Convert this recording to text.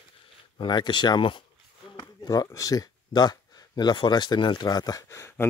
Non è che siamo, però sì, nella foresta inaltrata.